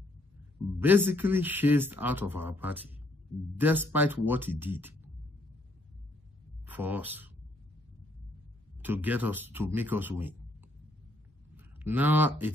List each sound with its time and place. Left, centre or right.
0.7 s speech: centre
6.8 s speech: centre
8.8 s speech: centre
11.5 s speech: centre